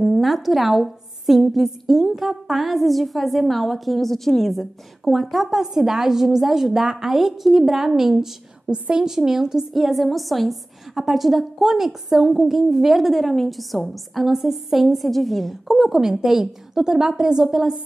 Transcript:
Natural, simples e incapazes de fazer mal a quem os utiliza, com a capacidade de nos ajudar a equilibrar a mente, os sentimentos e as emoções, a partir da conexão com quem verdadeiramente somos, a nossa essência divina. Como eu comentei, Dr. Bach prezou pela